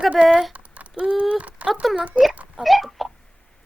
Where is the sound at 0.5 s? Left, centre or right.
Right.